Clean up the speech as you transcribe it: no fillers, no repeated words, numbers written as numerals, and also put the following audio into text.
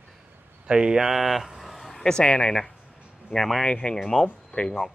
Thì cái xe này nè, ngày mai hay ngày mốt thì Ngọt.